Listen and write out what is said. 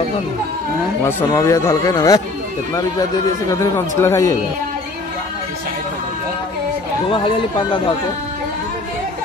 वहाँ शर्मा भैया धलके ना, कितना रुपया दे दिए से कतने कम से लगाइएगा। घुमा हाली हाली पांदा धके।